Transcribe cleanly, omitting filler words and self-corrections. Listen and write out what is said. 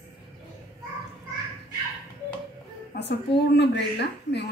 असं पूर्ण ब्रेडला.